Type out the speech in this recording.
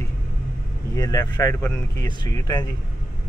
ये left side पर इनकी स्ट्रीट है जी।